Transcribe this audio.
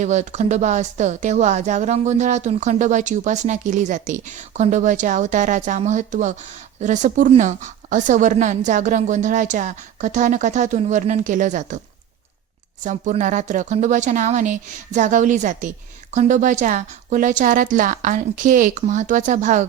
दैवत खंडोबा असतं, तेव्हा जागरण गोंधळातून खंडोबाची उपासना केली जाते. खंडोबाच्या अवताराचा महत्त्व रसपूर्ण असं वर्णन जागरण गोंधळाच्या कथानकथातून वर्णन केलं जातं. संपूर्ण रात्र खंडोबाच्या नावाने जागावली जाते. खंडोबाच्या कुलाचारातला आणखी एक महत्त्वाचा भाग.